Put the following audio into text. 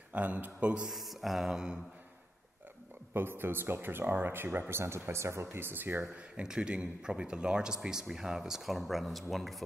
And both those sculptors are actually represented by several pieces here, including probably the largest piece we have is Colm Brennan's wonderful